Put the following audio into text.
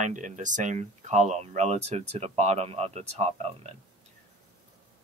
In the same column relative to the bottom of the top element.